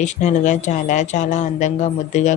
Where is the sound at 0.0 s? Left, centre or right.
Left.